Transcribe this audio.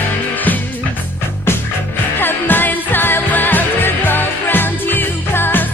Have my entire world revolve round you, 'cause